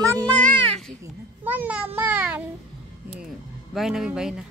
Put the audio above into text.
Sige na. Man naman. Bye na, bye na.